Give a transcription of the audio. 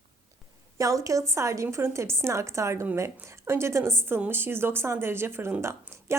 Yağlı kağıt serdiğim fırın tepsisine aktardım ve önceden ısıtılmış 190 derece fırında.